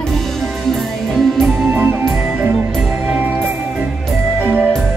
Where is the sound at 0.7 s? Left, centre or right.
Centre.